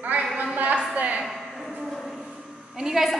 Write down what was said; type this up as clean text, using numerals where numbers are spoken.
All right, one last thing. And you guys